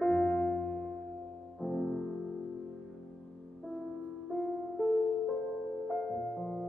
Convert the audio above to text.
(no speech)